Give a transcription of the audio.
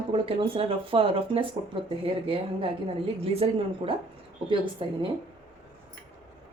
ಕೆಲವೊಂದು ಸಲ ರಫ್ನೆಸ್ ಕೊಟ್ಬಿಡುತ್ತೆ ಹೇರ್ಗೆ. ಹಾಗಾಗಿ ನಾನಿಲ್ಲಿ ಗ್ಲಿಸರಿನನ್ನು ಕೂಡ ಉಪಯೋಗಿಸ್ತಾ ಇದ್ದೀನಿ.